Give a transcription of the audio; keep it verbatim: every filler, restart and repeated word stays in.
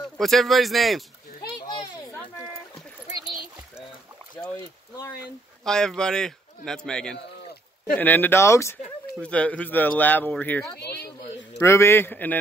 What's everybody's names? Caitlin. Summer. Brittany. Joey. Lauren. Hi, everybody. And that's Megan. And then the dogs. Who's the Who's the lab over here? Ruby. Ruby. And then.